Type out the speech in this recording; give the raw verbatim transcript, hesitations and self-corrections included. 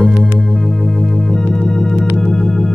(no speech)